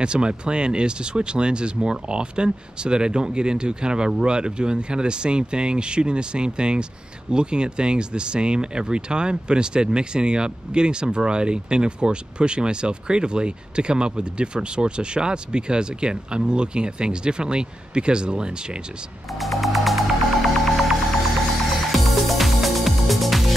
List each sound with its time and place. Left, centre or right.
0.0 s speech: right
19.3 s music: centre
21.9 s music: centre